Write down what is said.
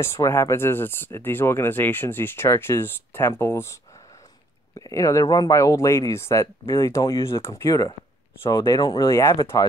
What happens is it's these organizations, these churches, temples, you know, they're run by old ladies that really don't use the computer. So they don't really advertise.